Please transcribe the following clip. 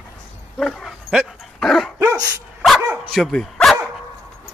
Hey. Siapa?